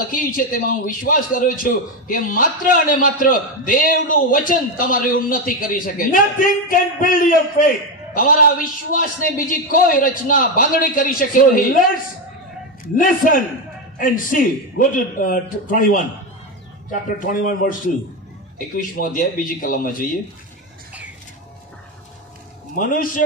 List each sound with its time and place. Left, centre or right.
0.0 s a man's voice: left
12.9 s a man's voice: left
22.8 s a man's voice: left